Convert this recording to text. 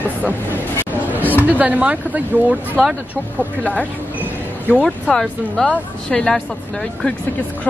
Şimdi Danimarka'da yoğurtlar da çok popüler. Yoğurt tarzında şeyler satılıyor. 48.